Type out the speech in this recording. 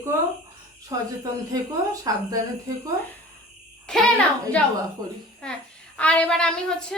থেকো, সচেতন থেকো, সাবধানে থেকো। খেয়ে নাও, যাও। এই দোয়া করি। হ্যাঁ, আর এবার আমি হচ্ছে।